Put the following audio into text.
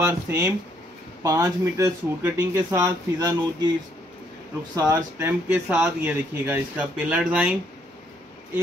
Same 5 metre suit cutting के साथ, फिजा नूर की रुखसार स्टैम्प के साथ। ये देखिएगा इसका पहला डिज़ाइन।